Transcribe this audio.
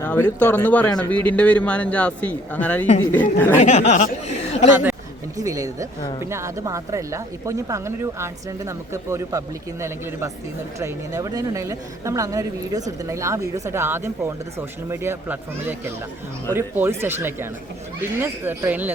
അവര് തുറന്നു പറയണം, വീടിന്റെ വരുമാനം ജാസ്തി, അങ്ങനെ രീതിയിൽ. അതെ, എനിക്ക് ഫീൽ ചെയ്തത്. പിന്നെ അത് മാത്രമല്ല, ഇപ്പോൾ ഇനിയിപ്പോൾ അങ്ങനെ ഒരു ആക്സിഡൻറ്റ് നമുക്കിപ്പോൾ ഒരു പബ്ലിക്കിൽ നിന്ന് അല്ലെങ്കിൽ ഒരു ബസ്സിൽ നിന്ന് ഒരു ട്രെയിനിൽ നിന്ന് എവിടെയെങ്കിലും ഉണ്ടെങ്കിൽ നമ്മൾ അങ്ങനെ ഒരു വീഡിയോസ് എടുത്തിട്ടുണ്ടെങ്കിൽ ആ വീഡിയോസ് ആയിട്ട് ആദ്യം പോകേണ്ടത് സോഷ്യൽ മീഡിയ പ്ലാറ്റ്ഫോമിലേക്കല്ല, ഒരു പോലീസ് സ്റ്റേഷനിലേക്കാണ്. പിന്നെ ട്രെയിനിൽ.